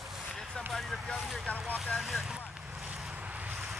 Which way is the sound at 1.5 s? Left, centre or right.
Left.